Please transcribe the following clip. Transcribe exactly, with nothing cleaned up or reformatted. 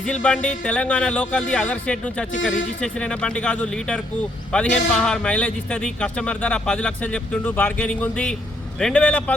Diesel బండి, Telangana లోకల్ది, other state నుంచి వచ్చి ఇక్కడ రిజిస్ట్రేషన్ అయిన బండి కాదు. లీటర్కు పదిహేను పదహారు మైలేజ్ ఇస్తుంది. కస్టమర్ ధర పది లక్షలు చెప్తుండు, బార్గెనింగ్ ఉంది. రెండు వేల.